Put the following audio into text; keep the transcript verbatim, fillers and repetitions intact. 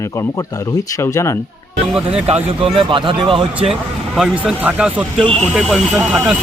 কর্মকর্তা রোহিত সাউ জানান, সংগঠনের কার্যক্রমে বাধা দেওয়া হচ্ছে, পারমিশন থাকা সত্ত্বেও, কোর্টের পারমিশন থাকা।